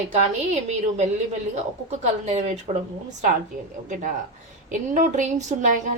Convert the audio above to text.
కానీ మీరు మెల్లి మెల్లిగా ఒక్కొక్క కల నెరవేర్చుకోవడం స్టార్ట్ చేయండి, ఓకేనా? ఎన్నో డ్రీమ్స్ ఉన్నాయి కానీ.